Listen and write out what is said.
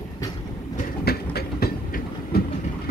(no speech)